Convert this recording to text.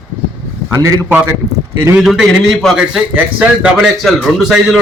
అన్నిటికీ పాకెట్. ఎనిమిది ఉంటే ఎనిమిది pockets. XL, XXL రెండు సైజులు.